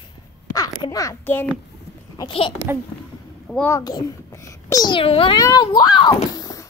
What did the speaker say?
Ah, not again. I can't wall again. Whoa!